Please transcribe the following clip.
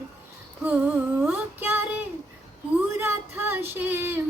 હો ક્યારે પૂરા થશે?